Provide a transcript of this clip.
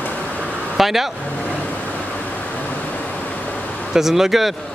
Find out. Doesn't look good.